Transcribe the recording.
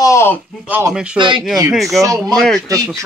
Oh, make sure, thank you so much, Merry Christmas.